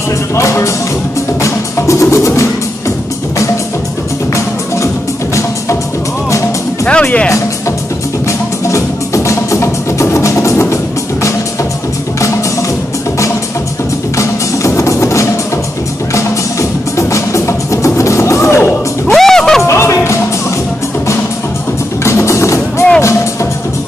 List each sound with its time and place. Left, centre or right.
0.4 s speech: left
1.4 s music: left
6.9 s speech: centre
8.3 s music: left
14.1 s music: left
16.9 s music: left
19.1 s music: centre
19.6 s music: left
22.0 s music: left